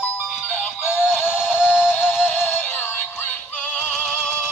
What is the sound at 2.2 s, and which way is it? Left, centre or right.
Music, left.